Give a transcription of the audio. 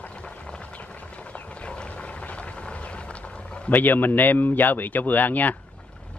Bây giờ mình nêm gia vị cho vừa ăn nha.